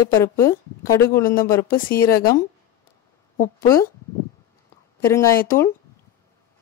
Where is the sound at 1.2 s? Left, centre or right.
Left.